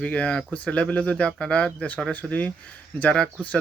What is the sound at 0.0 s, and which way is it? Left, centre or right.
Speech, left.